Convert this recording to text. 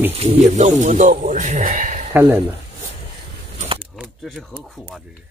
也没动不动，太冷了。这是何苦啊？这是。